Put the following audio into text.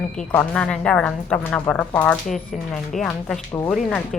కొన్నానండి. ఆవిడంతా నా బుర్ర పాడు చేసిందండి. అంత స్టోరీ నాకు.